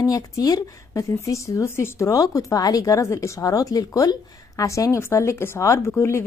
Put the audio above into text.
كتير. ما تنسيش تدوسي اشتراك وتفعلي جرس الإشعارات للكل عشان يوصلك اشعار بكل.